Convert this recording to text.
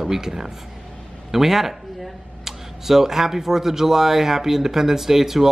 We can have. And we had it. Yeah. So happy 4th of July, happy Independence Day to